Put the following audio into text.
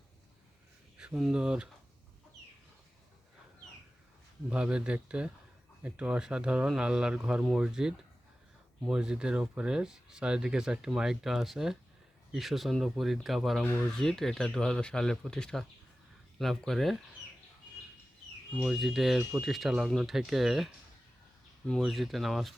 সুন্দর ভাবে দেখতে একটা অসাধারণ আল্লাহর ঘর মসজিদ। মসজিদের ওপরে চারিদিকে চারটি মাইক দেওয়া আছে। ঈশ্বরচন্দ্রপুর ঈদগাহপাড়া মসজিদ, এটা 2000 সালে প্রতিষ্ঠা লাভ করে। মসজিদের প্রতিষ্ঠা লগ্ন থেকে মসজিদে নামাজ।